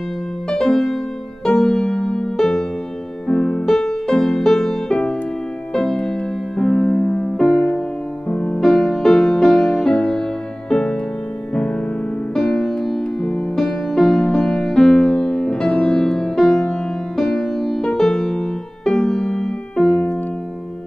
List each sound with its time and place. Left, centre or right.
0.5 s music: centre
8.3 s music: left
8.5 s music: centre